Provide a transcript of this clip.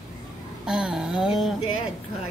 Ah. It's dead.